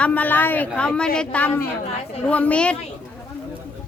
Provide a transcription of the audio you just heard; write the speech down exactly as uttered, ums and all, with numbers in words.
ตำอะไรเขาไม่ได้ตำรวมมิตร